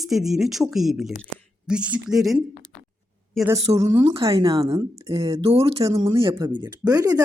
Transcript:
İstediğini çok iyi bilir. Güçlüklerin ya da sorunun kaynağının doğru tanımını yapabilir. Böyle de.